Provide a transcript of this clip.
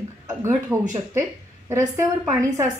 घट होऊ शकते. रस्त्यावर पाणी.